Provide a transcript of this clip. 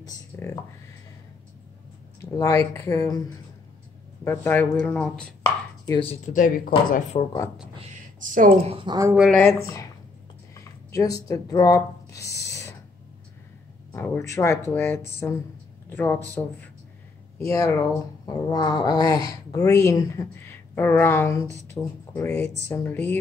But I will not use it today because I forgot. So I will add just the drops. I will try to add some drops of yellow around, green around to create some leaves.